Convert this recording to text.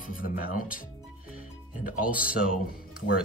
Of the mount, and also where